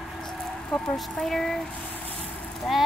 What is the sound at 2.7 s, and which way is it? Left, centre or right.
Speech, centre.